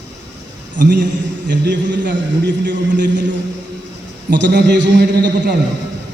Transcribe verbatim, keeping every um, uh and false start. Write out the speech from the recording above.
അന്ന് L D F എന്നല്ല, U D എഫിന്റെ ഗവൺമെൻറ് ആയിരുന്നല്ലോ. മുത്തങ്ങ കേസുമായിട്ട് ബന്ധപ്പെട്ടാണ്.